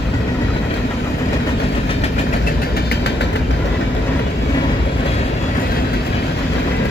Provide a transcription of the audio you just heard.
(no speech)